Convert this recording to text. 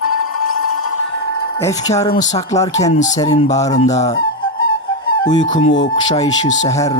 Efkârımı saklarken serin bağrında, uykumu okşayışı seher.